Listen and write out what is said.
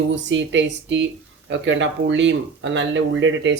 Juicy tasty ഒക്കെ ഉണ്ട്. ആ പുളിയും നല്ല ഉള്ളിയുടെ ടേസ്റ്റ്.